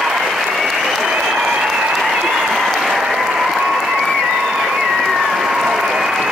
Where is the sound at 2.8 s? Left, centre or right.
Centre.